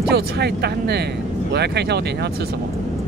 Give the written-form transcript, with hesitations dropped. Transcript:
就菜单呢，我来看一下我等一下要吃什么。